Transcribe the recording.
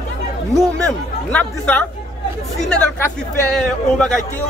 Nou menm, n ap di sa, si Nenel Cassy fè yon bagay, ke yo.